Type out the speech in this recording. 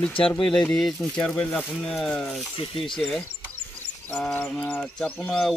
चार बैल आहे ती चार बैल आपण शेतीविषयी आहे. आपण.